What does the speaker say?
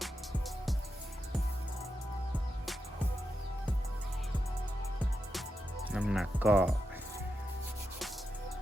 น้ำหนักก็